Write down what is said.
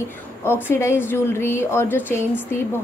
Oxidise jewellery और जो chains थी।